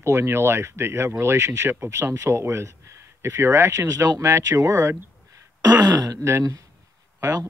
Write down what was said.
In your life that you have a relationship of some sort with. If your actions don't match your word, then, well,